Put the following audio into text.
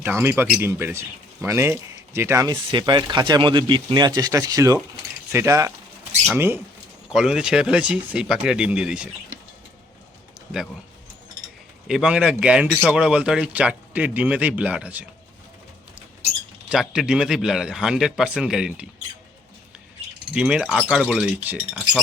দামি পাখি ডিম পেড়েছে, মানে যেটা আমি সেপারেট খাঁচার মধ্যে বিট নেওয়ার চেষ্টা ছিল, সেটা আমি কলোনিতে ছেড়ে ফেলেছি, সেই পাখিটা ডিম দিয়ে দিয়েছে দেখো। এবং এটা গ্যারান্টি সহকারে বলতে পারি, চারটে ডিমেতেই ব্লাড আছে, চারটে ডিমেতেই ব্লাড আছে, 100% গ্যারেন্টি। ডিমের আকার বলে দিচ্ছে। আর সব।